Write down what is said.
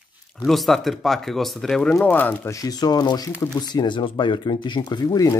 Lo starter pack costa 3,90 euro, ci sono 5 bustine se non sbaglio, perché 25 figurine.